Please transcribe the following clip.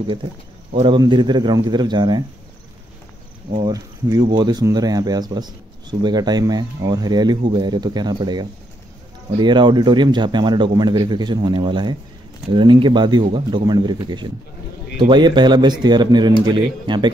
चुके थे और अब हम धीरे धीरे ग्राउंड की तरफ जा रहे हैं। और व्यू बहुत ही सुंदर है यहाँ पे आसपास। सुबह का टाइम है और हरियाली खूब है, ये तो कहना पड़ेगा। और ये रहा ऑडिटोरियम जहाँ पे हमारा डॉक्यूमेंट वेरिफिकेशन होने वाला है। रनिंग के बाद ही होगा डॉक्यूमेंट वेरिफिकेशन। तो भाई ये पहला बैच तैयार अपनी रनिंग के लिए। यहाँ पे।